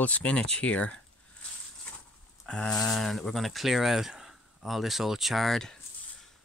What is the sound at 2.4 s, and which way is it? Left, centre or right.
Speech, centre.